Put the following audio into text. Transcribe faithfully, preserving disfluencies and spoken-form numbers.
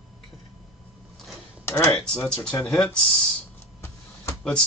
Okay. All right, so that's our ten hits. Let's